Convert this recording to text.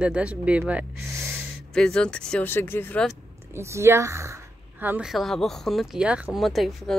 Дадаш бевай безонтик сиёша гирифт, рафт. Ях, ҳама хел ҳаво хунук, ях. Мо.